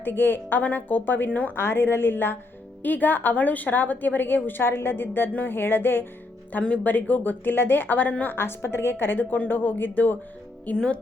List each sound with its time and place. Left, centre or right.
0.0 s a woman's voice: left
1.5 s a woman's voice: left
6.5 s a woman's voice: left